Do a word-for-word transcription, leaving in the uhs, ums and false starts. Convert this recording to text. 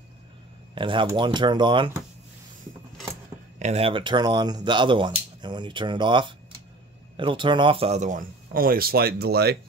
and have one turned on and have it turn on the other one. And when you turn it off, it'll turn off the other one. Only a slight delay.